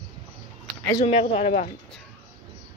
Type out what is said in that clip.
عايزهم ياخدوا على بعض.